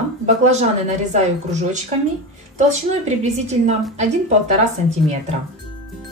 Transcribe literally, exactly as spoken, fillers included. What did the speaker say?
Баклажаны нарезаю кружочками толщиной приблизительно один-полтора сантиметра.